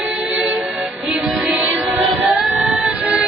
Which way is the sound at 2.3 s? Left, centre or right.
Centre.